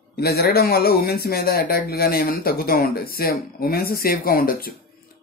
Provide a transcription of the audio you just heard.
ఇలా జరగడం వల్ల ఉమెన్స్ మీద అటాక్లు కానీ ఏమైనా తగ్గుతూ ఉంటాయి, ఉమెన్స్ సేఫ్గా ఉండొచ్చు.